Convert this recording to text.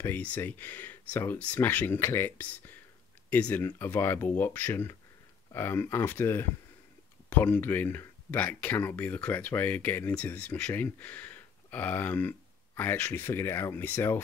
PC. So smashing clips isn't a viable option. After pondering that cannot be the correct way of getting into this machine, I actually figured it out myself.